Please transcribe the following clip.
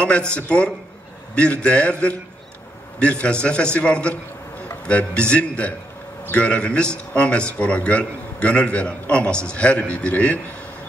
Amedspor bir değerdir, bir felsefesi vardır ve bizim de görevimiz Amedspor'a gönül veren amasız her bir bireyi.